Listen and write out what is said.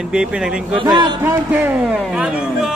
MVP naglingkod. Not counted.